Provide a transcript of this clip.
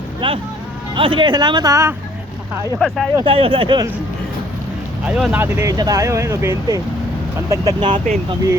Ah, sige, salamat ha. Ayos, ayos, ayos, ayos. Ayun, nakadilensya tayo, eh, no, 20. Pandagdag natin, pamilya.